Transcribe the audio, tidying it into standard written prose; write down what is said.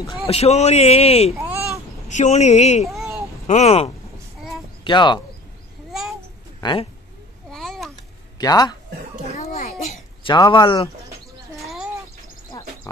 सोनी, सोनी, हाँ, क्या है? क्या? चावल। चावल।